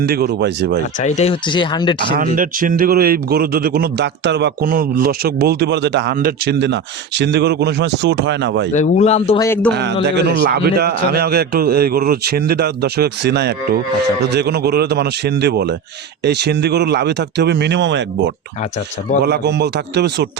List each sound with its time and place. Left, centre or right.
0.0 s speech: right
0.9 s speech: left
2.1 s speech: right
8.7 s speech: left
9.4 s a man's voice: centre
9.7 s speech: right